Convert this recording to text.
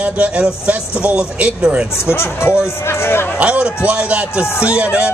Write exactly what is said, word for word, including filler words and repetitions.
And a festival of ignorance, which of course I would apply that to C N N.